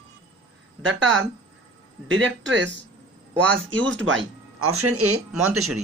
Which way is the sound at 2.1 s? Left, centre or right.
Right.